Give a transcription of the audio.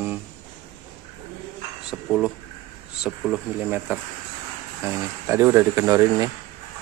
10 mm. Nah, ini tadi udah dikendorin nih.